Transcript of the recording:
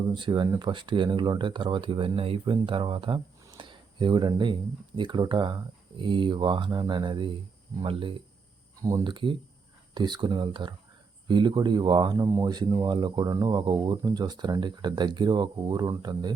ఇవన్నీ ఫస్ట్ ఏనుగులు ఉంటాయి. తర్వాత ఇవన్నీ అయిపోయిన తర్వాత ఇవిడండి ఇక్కడ ఈ వాహనాన్ని అనేది మళ్ళీ ముందుకి తీసుకుని వెళ్తారు. వీళ్ళు కూడా ఈ వాహనం మోసిన వాళ్ళు కూడాను ఒక ఊరు నుంచి వస్తారండి. ఇక్కడ దగ్గర ఒక ఊరు ఉంటుంది.